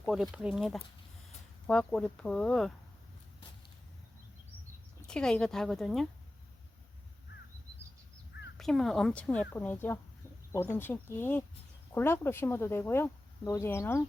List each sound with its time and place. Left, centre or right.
0.0 s a woman's voice: centre
5.0 s a woman's voice: centre
8.5 s a woman's voice: centre